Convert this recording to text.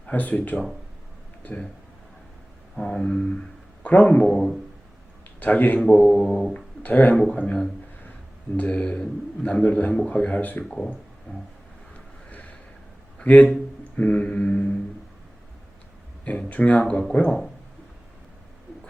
할 수 있죠. 이제 그럼 뭐 자기가 행복하면 이제 남들도 행복하게 할 수 있고 그게 예, 중요한 것 같고요.